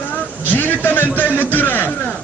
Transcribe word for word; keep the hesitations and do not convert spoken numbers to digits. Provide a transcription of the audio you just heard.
జీవితం ఎంతో ముద్దురా.